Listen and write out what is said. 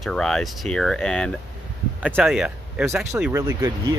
Here, and I tell you, it was actually a really good year.